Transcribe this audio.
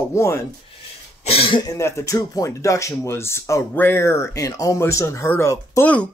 Won, and that the 2-point deduction was a rare and almost unheard of fluke.